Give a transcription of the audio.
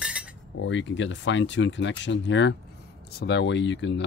Or you can get a fine-tuned connection here, so that way you can